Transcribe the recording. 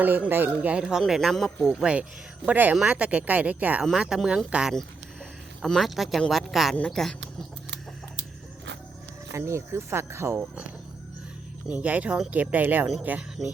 เลี้ยงได้นี่ยายท้องได้นำมาปลูกไว้บ่ได้เอามาแต่ไกลๆได้จ้ะเอามาแต่เมืองกาญ เอามาแต่จังหวัดกาญนะจ๊ะ อันนี้คือฝักเขา นี่ยายท้องเก็บได้แล้วนี่จ้ะนี่